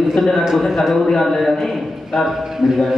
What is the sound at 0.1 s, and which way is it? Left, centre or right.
A man's voice, centre.